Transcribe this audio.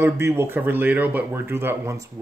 Bee we'll cover later, but we'll do that once